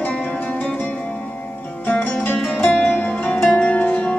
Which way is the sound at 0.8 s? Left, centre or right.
Left.